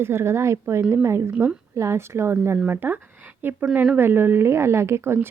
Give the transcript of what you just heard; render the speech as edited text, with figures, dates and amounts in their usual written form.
చూసారు కదా, అయిపోయింది, మ్యాక్సిమం లాస్ట్లో ఉందన్నమాట. ఇప్పుడు నేను వెల్లుల్లి అలాగే కొంచెం.